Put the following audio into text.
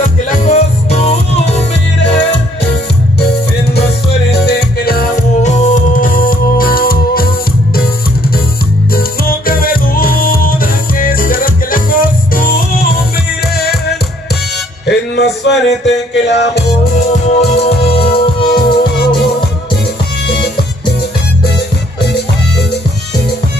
Que la costumbre es más fuerte que el amor. No cabe duda que es verdad que la costumbre es más fuerte que el amor.